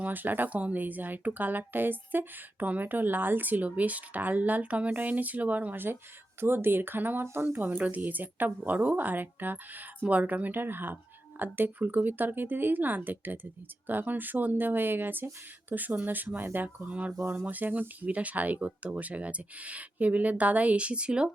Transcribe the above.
মশলাটা কম দিয়েছে। আর একটু কালারটা এসছে, টমেটো লাল ছিল, বেশ লাল লাল টমেটো এনেছিল বড়মশাই, তো দেড়খানা মতন টমেটো দিয়েছে, একটা বড় আর একটা বড় টমেটোর হাফ। অর্ধেক ফুলকপির তরকারিতে দিয়েছিলাম, অর্ধেকটাতে দিয়েছে। তো এখন সন্ধে হয়ে গেছে। তো সন্ধ্যার সময় দেখো আমার বরমশাই এখন টিভিটা সারাই করতে বসে গেছে। কেবিলের দাদা এসেছিলো।